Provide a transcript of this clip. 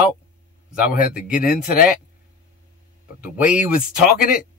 Because I would have to get into that. But the way he was talking it,